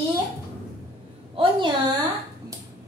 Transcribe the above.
Unya.